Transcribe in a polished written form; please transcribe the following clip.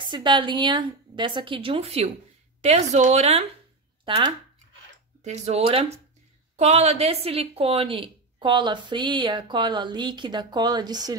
Da linha dessa aqui de um fio. Tesoura, tá? Tesoura. Cola de silicone, cola fria, cola líquida, cola de